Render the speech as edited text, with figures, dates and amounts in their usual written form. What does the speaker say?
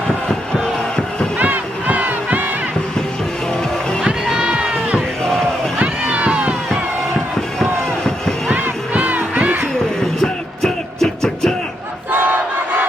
짝짝짝짝짝.